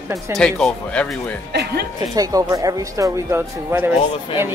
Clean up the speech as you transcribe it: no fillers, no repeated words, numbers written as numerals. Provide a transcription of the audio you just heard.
Take over everywhere. To take over every store we go to, whether it's All the family.